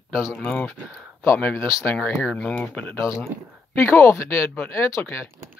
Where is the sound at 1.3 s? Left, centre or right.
Left.